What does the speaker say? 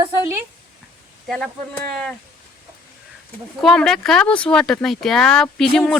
बसवली त्याला पण. कोंबड्या का बसू वाटत नाही त्या पिली.